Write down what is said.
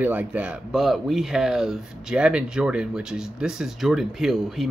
Like that. But we have Jabbin Jordan, which is, this is Jordan Peele. He